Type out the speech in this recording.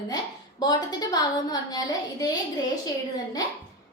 ബോട്ടത്തിന്റെ ഭാഗം എന്ന് പറഞ്ഞാൽ ഇതേ ഗ്രേ ഷെയ്ഡ് തന്നെ.